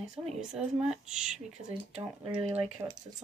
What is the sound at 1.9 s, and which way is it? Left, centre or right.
Speech, right.